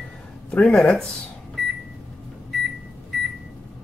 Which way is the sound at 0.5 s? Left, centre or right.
Left.